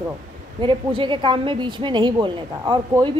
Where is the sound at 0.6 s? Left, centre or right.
Centre.